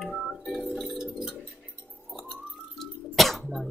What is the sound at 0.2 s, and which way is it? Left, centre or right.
Music, centre.